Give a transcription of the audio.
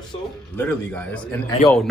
Literally, guys. And yo,